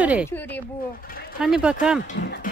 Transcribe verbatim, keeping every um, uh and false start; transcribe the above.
Çöreği. Çöreği bu. Hani bakalım.